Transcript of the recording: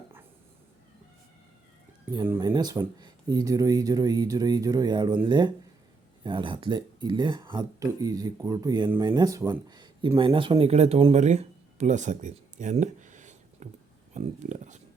N minus one. ಈ zero, ಈ zero, ಈ ಜೀರೋ, ಈ ಜೀರೋ, ಎರಡು ಒಂದಲೇ ಎರಡು ಹತ್ತಲೇ. ಇಲ್ಲೇ 10 is equal to n minus one. ಈ ಮೈನಸ್ ಒನ್ ಈ ಕಡೆ ತೊಗೊಂಡು ಬರ್ರಿ, ಪ್ಲಸ್ ಆಗ್ತೈತಿ. N one plus.